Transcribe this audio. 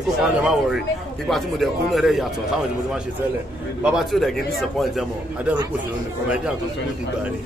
Kó fún ẹ má worry. Ipa tí mo dẹ̀ kún náà dẹ̀ yàtọ̀ sáwọn tí mo ti máa ṣe tẹ́lẹ̀. Bàbá tí ò dẹ̀ kí n disappoint ẹ mọ̀, adẹ́rùn pòṣónú ni comedian tó kú dìgbà ni.